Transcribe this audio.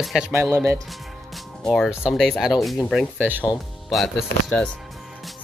Catch my limit, or some days I don't even bring fish home, but this is just